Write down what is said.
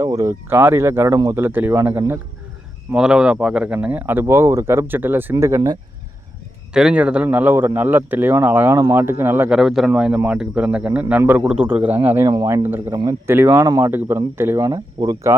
ஒரு காரியில் கருட முகத்தில் தெளிவான கன்று முதலாவதாக பார்க்குற கன்றுங்க. அது போக ஒரு கருப்பு சட்டையில் சிந்து கன்று தெரிஞ்ச இடத்துல நல்ல ஒரு நல்ல தெளிவான அழகான மாட்டுக்கு நல்ல கறவைத்திறன் வாய்ந்த மாட்டுக்கு பிறந்த கன்று நண்பர் கொடுத்துட்ருக்குறாங்க. அதையும் நம்ம வாங்கிட்டு வந்துருக்கிறோங்க. தெளிவான மாட்டுக்கு பிறந்த தெளிவான ஒரு.